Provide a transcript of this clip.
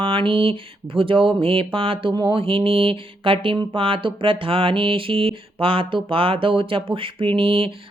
भुजौ मे पातु मोहिनी, कटिं पातु प्रधानेशी पातु पादौ च पुष्पिणी।